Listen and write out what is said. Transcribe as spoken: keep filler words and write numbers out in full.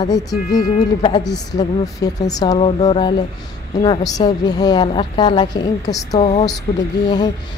T V-ga weli bacdiisa lagama fiiqin, saa loo dhooraale inuu cusaab yahay ayaa la arkaa, laakiin inkastoo hoos ku dhegan yahay.